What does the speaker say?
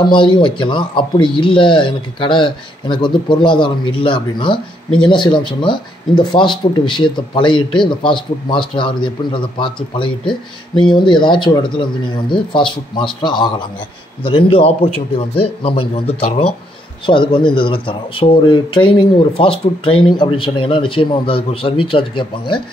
மாதிரியும் வைக்கலாம். அப்படி இல்லை, எனக்கு கடை, எனக்கு வந்து பொருளாதாரம் இல்லை அப்படின்னா நீங்கள் என்ன செய்யலாம்னு சொன்னால், இந்த ஃபாஸ்ட் ஃபுட் விஷயத்தை பழகிட்டு, இந்த fast food master ஆகிறது எப்படின்றத பார்த்து பழகிட்டு நீங்கள் வந்து ஏதாச்சும் ஒரு இடத்துல வந்து நீங்கள் வந்து ஃபாஸ்ட் ஃபுட் மாஸ்டராக ஆகலாங்க. இந்த ரெண்டு ஆப்பர்ச்சுனிட்டி வந்து நம்ம இங்கே வந்து தர்றோம். ஸோ அதுக்கு வந்து இந்த இதில் தரோம். ஸோ ஒரு ட்ரைனிங், ஒரு fast food training அப்படின்னு சொன்னீங்கன்னா நிச்சயமாக வந்து அதுக்கு ஒரு சர்வீஸ் சார்ஜ் கேட்பாங்க.